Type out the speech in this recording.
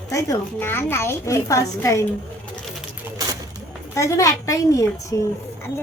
তাই তো? না না, এই ফার্স্ট টাইম, তাই জন্য একটাই নিয়েছি।